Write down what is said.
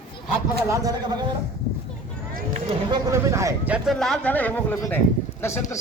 हात बघा, लाल झाला का बघा जरा. म्हणजे हिमोग्लोबिन आहे. ज्यांचं लाल झालं हिमोग्लोबिन आहे, नसेल तर.